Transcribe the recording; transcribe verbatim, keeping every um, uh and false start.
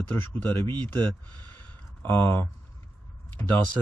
Trošku tady vidíte a dá se.